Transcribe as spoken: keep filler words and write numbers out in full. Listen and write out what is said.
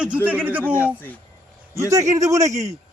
জুতো কিনে দেবো, জুতো কিনে দেবো নাকি?